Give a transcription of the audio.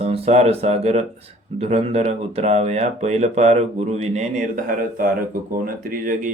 संसार सागर धुरंधर उतरावया पैलपार, गुरुविने निर्धार तारक कोण त्रिजगी.